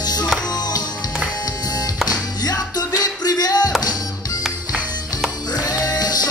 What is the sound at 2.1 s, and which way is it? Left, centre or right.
Music, left.